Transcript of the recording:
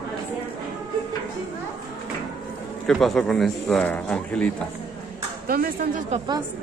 ¿Qué pasó con esta Angelita? ¿Dónde están tus papás?